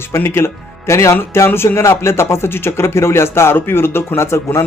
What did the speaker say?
देशपांडे केलं. त्यांनी त्या अनुषंगाने आपल्या तपासाची चक्र फिरवली असता आरोपी विरुद्ध खुनाचा गुन्हा.